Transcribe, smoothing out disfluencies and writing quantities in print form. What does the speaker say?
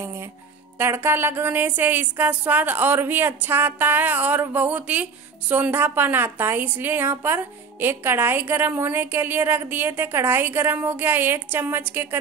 तड़का लगाने से इसका स्वाद और भी अच्छा आता है और बहुत ही सौंधापन आता है। इसलिए यहाँ पर एक कढ़ाई गरम होने के लिए रख दिए थे। कढ़ाई गरम हो गया, एक चम्मच के।